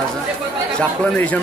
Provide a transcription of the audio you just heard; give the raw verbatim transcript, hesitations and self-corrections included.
Já planejando.